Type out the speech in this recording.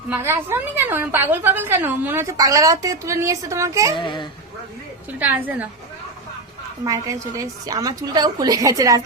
মাথা আসলাম কেন? পাগল পাগল কেন মনে হচ্ছে? পাগলা গাঁও থেকে তুলে নিয়ে এসছে তোমাকে। চুলটা আসে না, মায়ের কাছে চলে এসেছি। আমার চুলটাও খুলে গেছে। রাস্তা।